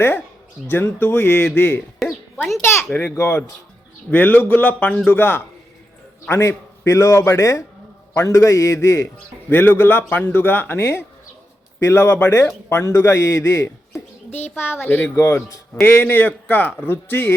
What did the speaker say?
జంతువు ఏది? ఒంటె. Very good. వెలుగుల పండుగ అని పిలువబడే పండుగ ఏది? వెలుగుల పండుగ అని పిలువబడే పండుగ ఏది? దీపావళి. Very good. తేనె యొక్క రుచి.